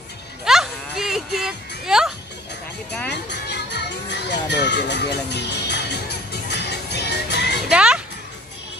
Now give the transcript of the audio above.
Ah, gigit. Ya. Sakit kan? Iya, aduh, geleng-geleng. Udah?